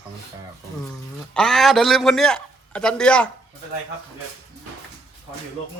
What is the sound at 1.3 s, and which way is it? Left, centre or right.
A man's voice, centre.